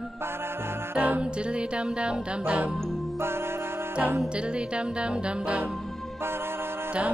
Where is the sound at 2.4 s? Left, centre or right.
Right.